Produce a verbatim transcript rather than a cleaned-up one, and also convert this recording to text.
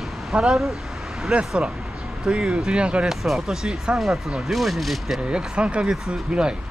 ハラルレストランというスリランカレストラン、今年さんがつのじゅうごにちにできて、約さんかげつぐらい。